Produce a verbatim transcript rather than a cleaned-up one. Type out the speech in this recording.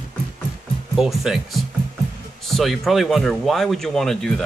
Both things. So you probably wonder, why would you want to do that?